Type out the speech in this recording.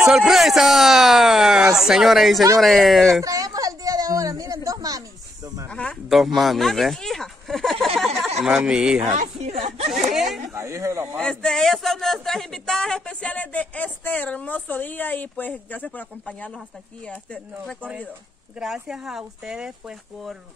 ¡Sorpresa! Señores y señores. Traemos el día de ahora, miren, dos mamis. Ajá. Dos mamis, ¿ves? Hija. Mami, hija. La hija de la mami. Ellas son nuestras invitadas especiales de este hermoso día y pues gracias por acompañarnos hasta aquí, a este recorrido. Pues, gracias a ustedes pues por